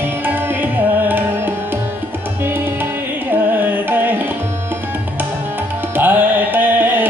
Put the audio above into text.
(no speech)